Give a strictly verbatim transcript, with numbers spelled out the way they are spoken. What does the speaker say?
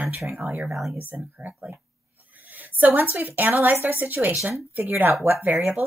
Entering all your values in correctly. So once we've analyzed our situation, figured out what variables